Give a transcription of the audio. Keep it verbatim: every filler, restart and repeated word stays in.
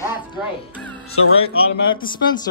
That's great. So right, automatic dispenser.